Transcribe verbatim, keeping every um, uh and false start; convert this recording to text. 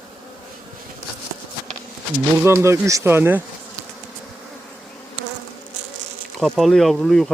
Buradan da üç tane kapalı yavrulu yukarı.